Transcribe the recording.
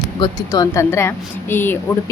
ಗೊತ್ತಿತ್ತು ಅಂತಂದರೆ ಈ ಉಡುಪಿ.